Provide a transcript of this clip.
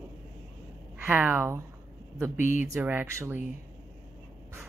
How the beads are actually